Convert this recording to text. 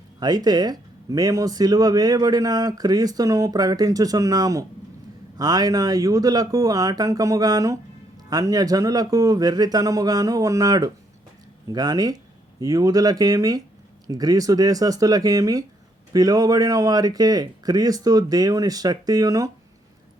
అయితే మేము సిలువ వేయబడిన క్రీస్తును ప్రకటించుచున్నాము. ఆయన యూదులకు ఆటంకముగాను అన్యజనులకు వెర్రితనముగాను ఉన్నాడు. గాని యూదులకేమి గ్రీసు దేశస్థులకేమి పిలువబడిన వారికే క్రీస్తు దేవుని శక్తియును.